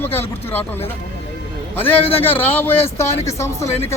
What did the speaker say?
గుర్తుకు రావటం లేదా? అదేవిధంగా రాబోయే స్థానిక సంస్థల ఎన్నికల.